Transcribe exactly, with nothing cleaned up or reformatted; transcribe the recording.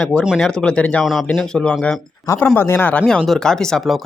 எனக்கு ஒரு மணி நேரத்துக்குள்ளே தெரிஞ்சாகணும் அப்படின்னு சொல்லுவாங்க. அப்புறம் பார்த்தீங்கன்னா ரம்யா வந்து ஒரு காஃபி ஷாப்பில்.